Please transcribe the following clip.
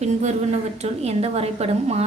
பின்வருவனவற்றுள் எந்த வரைபடம்?